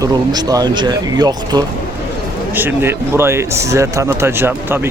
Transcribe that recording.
Durulmuş, daha önce yoktu. Şimdi burayı size tanıtacağım. Tabii.